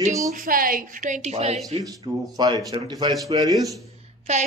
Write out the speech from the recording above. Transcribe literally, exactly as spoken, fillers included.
Two five twenty five. Five six two five. Seventy five square is? Five.